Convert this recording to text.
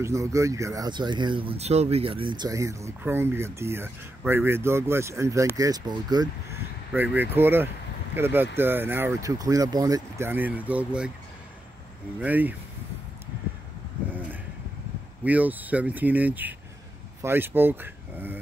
Is no good. You got an outside handle in silver, you got an inside handle in chrome, you got the right rear door glass and vent gas, both good. Right rear quarter, got about an hour or two cleanup on it, down in the dog leg. Alrighty. Wheels, 17-inch, 5-spoke.